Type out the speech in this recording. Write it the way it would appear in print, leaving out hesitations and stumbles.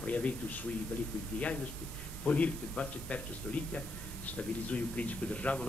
Проявити у своїй великій діяльності. Повірте, 21 століття стабілізує українську державу.